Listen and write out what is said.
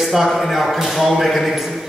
Stuck in our control mechanism.